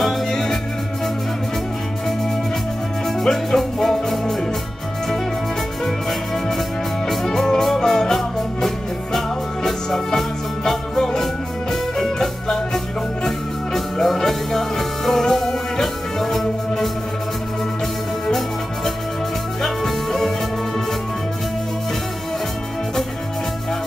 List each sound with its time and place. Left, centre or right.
0.3 s music: centre
3.3 s music: centre
5.9 s music: centre
19.6 s music: centre